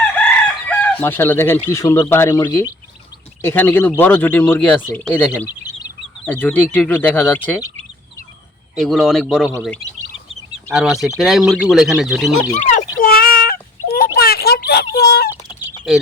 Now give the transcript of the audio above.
মাশাআল্লাহ, দেখেন কি সুন্দর পাহাড়ি মুরগি। এখানে কিন্তু বড় ঝুটির মুরগি আছে। এই দেখেন ঝুটি একটু একটু দেখা যাচ্ছে, এগুলো অনেক বড় হবে। আরও আছে প্রায় মুরগিগুলো এখানে ঝুটি মুরগি। এই।